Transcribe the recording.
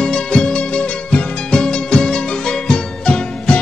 (no speech)